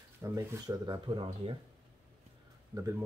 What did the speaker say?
I'm making sure that I put on here a little bit more.